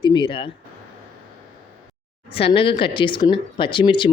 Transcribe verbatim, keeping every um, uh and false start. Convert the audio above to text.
కొత్తిమీర, సన్నగా కట్ చేసుకున్న పచ్చిమిర్చి.